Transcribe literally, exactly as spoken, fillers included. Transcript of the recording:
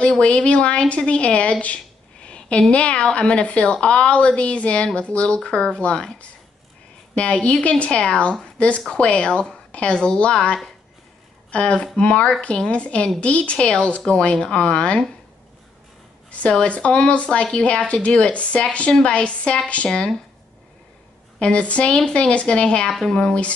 Wavy line to the edge. And now I'm gonna fill all of these in with little curved lines. Now you can tell this quail has a lot of markings and details going on. So it's almost like you have to do it section by section. And the same thing is gonna happen when we